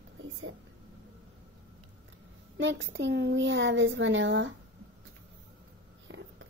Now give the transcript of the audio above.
Place it. Next thing we have is vanilla. Here.